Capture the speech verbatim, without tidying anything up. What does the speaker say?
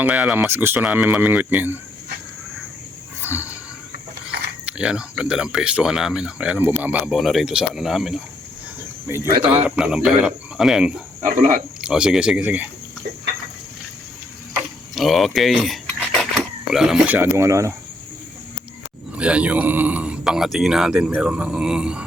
Kaya lang, mas gusto namin mamingwit ngayon. Ayan, oh, ganda ng pestuhan namin. Oh. Kaya lang, bumababaw na rito sa ano namin. Oh. Medyo Ito, pahirap na ng pahirap. Ano yan? Narito lahat. O, sige, sige, sige. Okay. Wala nang masyadong ano-ano. Ayan yung pangati natin. Meron ng.